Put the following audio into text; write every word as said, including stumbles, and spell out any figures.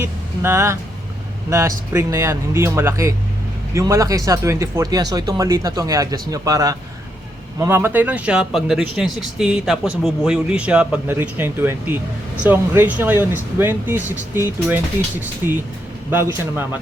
Na na spring na yan, hindi yung malaki. Yung malaki sa twenty forty yan. So itong maliit na to ang i-adjust nyo para mamamatay lang siya pag na-reach niya yung sixty, tapos mabubuhay uli siya pag na-reach niya yung twenty. So ang range niya ngayon is twenty, sixty, twenty, sixty bago siya namamatay.